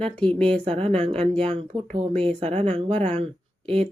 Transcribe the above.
Natthi me saraṇaṃ aññaṃ, buddho me saraṇaṃ varaṃ,